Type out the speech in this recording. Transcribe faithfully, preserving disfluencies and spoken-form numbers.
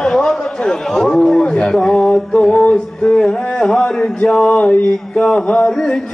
दोस्ता दोस्त है हर जाई का हर।